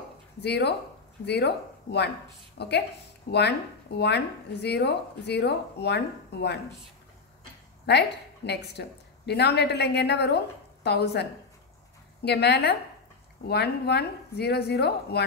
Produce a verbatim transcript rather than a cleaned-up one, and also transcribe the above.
Zero zero one. Okay, one one zero zero one one, right? Next டினாமினேட்டரில் இங்கே என்ன வரும்? Thousand. இங்கே மேலே one one zero zero one.